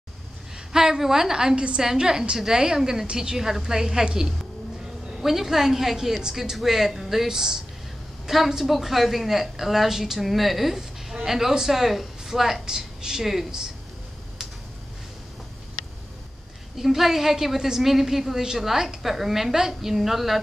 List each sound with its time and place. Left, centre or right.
0.7 s a woman's voice: centre
16.7 s a woman's voice: centre